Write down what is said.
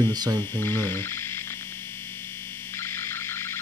The same thing there.